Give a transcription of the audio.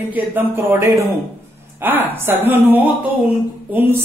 के एकदम क्राउडेड हो, सघन हो, तो उन।